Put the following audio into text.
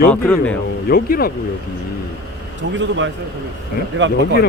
아, 그렇네요. 여기라고 여기. 저기서도 맛있어요. 저기. 응? 내가 여기라고.